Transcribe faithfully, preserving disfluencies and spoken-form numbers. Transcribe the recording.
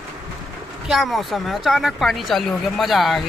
क्या मौसम है, अचानक पानी चालू हो गया, मजा आ गया।